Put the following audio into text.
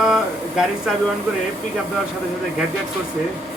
গাড়ির চাবি অন করে পিক আপ দেওয়ার সাথে সাথে ঘ্যাট ঘ্যাট করছে।